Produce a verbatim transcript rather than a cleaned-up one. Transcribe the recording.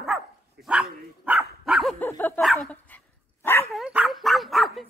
Security. Hey, hey, hey, hey.